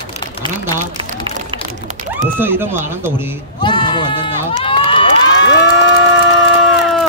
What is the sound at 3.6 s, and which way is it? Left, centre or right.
Run, centre.